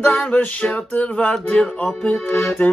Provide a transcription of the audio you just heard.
דיין באשערטער ווארט דיר אפעט דעם.